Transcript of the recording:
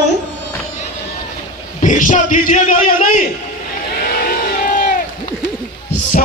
भिक्षा दीजिएगा या नहीं?